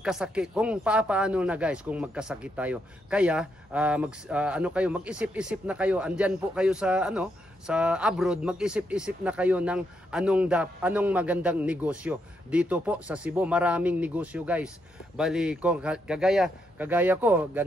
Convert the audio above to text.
Magkasakit, kung paano na guys, kung magkasakit tayo. Kaya ano kayo, mag-isip-isip na kayo. Andyan po kayo sa ano, sa abroad, mag-isip-isip na kayo ng anong magandang negosyo. Dito po sa Cebu, maraming negosyo guys. Bali kung kagaya ko,